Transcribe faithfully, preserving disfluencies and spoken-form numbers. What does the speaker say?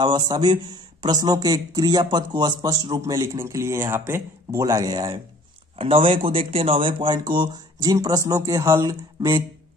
सभी प्रश्नों के क्रियापद को स्पष्ट रूप में लिखने के लिए यहाँ पे बोला गया है। नौवें को देखते हैं, नौवें पॉइंट को, जिन प्रश्नों के हल में।